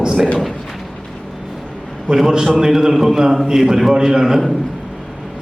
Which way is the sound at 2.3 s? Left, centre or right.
Right.